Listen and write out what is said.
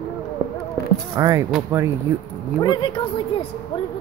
Alright, well, buddy, you What if it goes like this? What if it